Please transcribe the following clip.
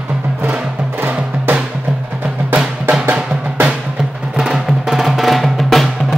(no speech)